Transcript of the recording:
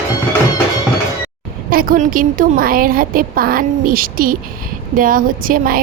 এখন কিন্তু মায়ের হাতে পান মিষ্টি দেওয়া হচ্ছে। মায়ের।